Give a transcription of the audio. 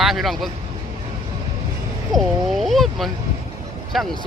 พี่น้องเบิ่ง โอ้ย มันช่างส